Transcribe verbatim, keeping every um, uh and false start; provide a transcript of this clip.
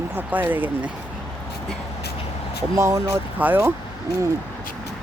바꿔야 되겠네. 엄마 오늘 어디 가요? 응.